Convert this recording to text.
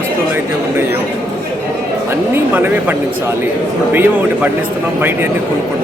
వస్తువులు అయితే ఉన్నాయో అన్నీ మనమే పండించాలి. ఇప్పుడు బియ్యం ఒకటి పండిస్తున్నాం, బయట అన్నీ కొనుక్కుంటున్నాం.